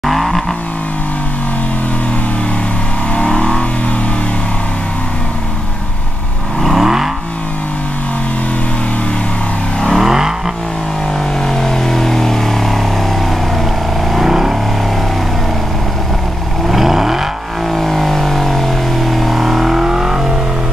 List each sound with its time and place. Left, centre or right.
0.0 s vehicle: centre
3.2 s vehicle: left
6.6 s vehicle: centre
9.9 s vehicle: centre
11.4 s vehicle: centre
14.1 s vehicle: centre
16.6 s vehicle: centre
17.7 s vehicle: centre